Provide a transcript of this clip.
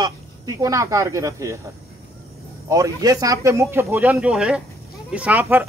तिकोना आकार के रहते हैं। और ये सांप के मुख्य भोजन जो है, इस सांप हर।